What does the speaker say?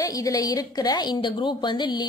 இதுல இருக்கிற இந்த குரூப் வந்து.